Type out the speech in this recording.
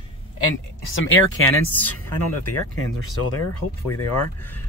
And some air cannons. I don't know if the air cannons are still there. Hopefully they are.